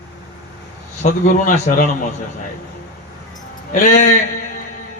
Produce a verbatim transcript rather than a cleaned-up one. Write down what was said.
સદગુરુના શરણમાં છે સાહેબ. એટલે.